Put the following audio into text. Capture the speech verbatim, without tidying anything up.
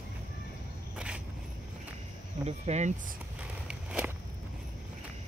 ನೋಡಿ ಫ್ರೆಂಡ್ಸ್.